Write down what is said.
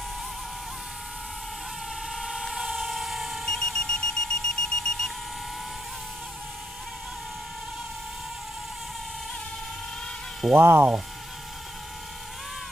Wow.